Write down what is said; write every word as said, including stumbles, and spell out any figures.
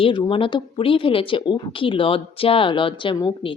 রুমানা তো পুড়িয়ে ফেলেছে। উহ কি লজ্জা, লজ্জা মুখ।